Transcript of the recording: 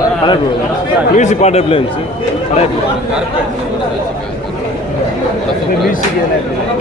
Music பாட்டு எப்படி இருந்துச்சு? படம் எப்படி? மியூசிக்.